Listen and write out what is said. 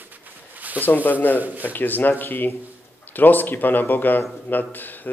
To są pewne takie znaki troski Pana Boga nad